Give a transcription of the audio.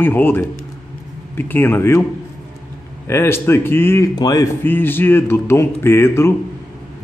Holder. Pequena, viu? Esta aqui com a efígie do Dom Pedro.